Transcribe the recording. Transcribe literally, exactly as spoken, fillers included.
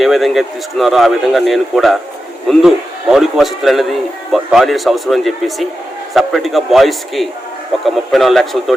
ఏ విధంగా తీసుకున్నారో ఆ విధంగా నేను కూడా ముందు మౌలిక వసతులు అనేది టాయిలెట్స్ అవసరం అని చెప్పేసి సపరేట్గా బాయ్స్కి ఒక ముప్పై నాలుగు లక్షలతో.